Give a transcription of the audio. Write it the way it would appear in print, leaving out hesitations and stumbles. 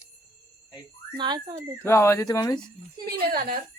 नाही चालू. तुला आवाज येते मम्मी? मी नाही जाणार.